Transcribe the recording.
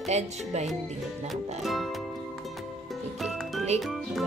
Edge binding lang tayo. Sige, click.